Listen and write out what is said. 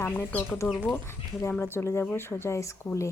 সামনে টোটো ধরবো, ধরে আমরা চলে যাব সোজা স্কুলে।